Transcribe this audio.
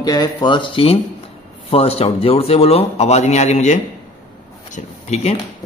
क्या है? First in first out. जोर से बोलो, आवाज नहीं आ रही मुझे। चलो ठीक है।